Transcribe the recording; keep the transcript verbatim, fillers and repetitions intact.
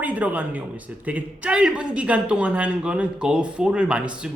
이 들어가는 경우 있어요. 되게 짧은 기간 동안 하는 거는 go for를 많이 쓰고.